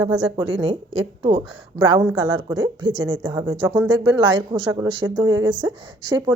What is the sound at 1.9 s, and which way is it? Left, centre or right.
A woman's voice, centre.